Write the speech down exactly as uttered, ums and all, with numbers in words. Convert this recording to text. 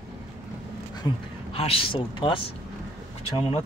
Ҳашт сол пас кӯчамона.